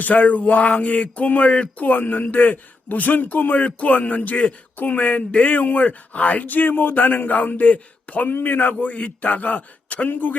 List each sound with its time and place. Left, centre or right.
0.0 s speech: left
1.9 s speech: left
8.3 s speech: left